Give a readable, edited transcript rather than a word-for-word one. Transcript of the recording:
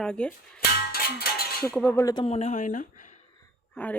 আগে শুকোবে বলে তো মনে হয় না। আর।